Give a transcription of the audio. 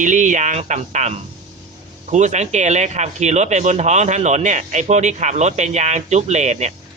รีส์ยางต่ำๆครูสังเกตเลยขับขี่รถไปบนท้องถนนเนี่ยไอ้พวกที่ขับรถเป็นยาง tubeless เนี่ย